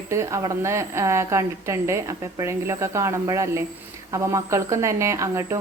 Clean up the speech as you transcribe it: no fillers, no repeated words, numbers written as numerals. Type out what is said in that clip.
അവിടെ നിന്ന് കണ്ടിട്ടുണ്ട്. അപ്പോൾ എപ്പോഴെങ്കിലുമൊക്കെ കാണുമ്പോഴല്ലേ. അപ്പോൾ മക്കൾക്കും തന്നെ അങ്ങോട്ടും.